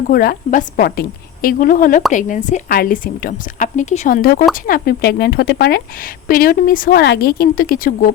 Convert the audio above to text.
ঘোরা বা স্পটিং, এগুলো হলো প্রেগন্যান্সির আর্লি সিমটমস। আপনি কি সন্দেহ করছেন আপনি প্রেগন্যান্ট হতে পারেন? পিরিয়ড মিস হওয়ার আগেই কিন্তু কিছু।